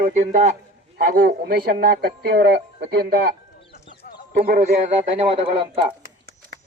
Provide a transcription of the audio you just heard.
ವತಿಯಿಂದ ಹಾಗೂ ಉಮೇಶಣ್ಣ ಕತ್ತಿಯವರ ವತಿಯಿಂದ ತುಂಬ ಹೃದಯದ ಧನ್ಯವಾದಗಳು ಅಂತ.